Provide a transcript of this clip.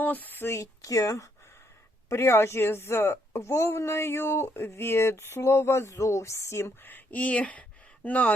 Носить пряжі з вовною від слова зовсім. І на